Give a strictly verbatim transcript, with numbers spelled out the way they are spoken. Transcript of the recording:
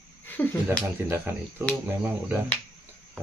Tindakan-tindakan itu memang udah.